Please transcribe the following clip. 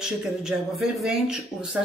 Xícara de água fervente, o